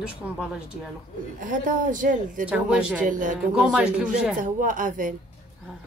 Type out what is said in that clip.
L'emballage ديالو؟ هذا gel. حتى هو gel. Gommage الوجه. حتى هو Avène.